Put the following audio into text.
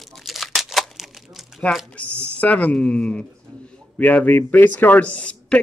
Pack 7. We have a base card.